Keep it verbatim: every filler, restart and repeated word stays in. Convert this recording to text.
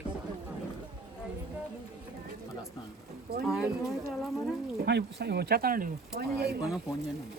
వచ్చేస్తానండి. Phone చేయండి.